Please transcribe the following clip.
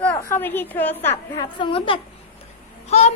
ก็เข้าไปที่โทรศัพท์นะครับ สมมติแบบ พ่อ